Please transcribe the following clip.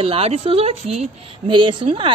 Lauro e Souza aqui. Mereço um like.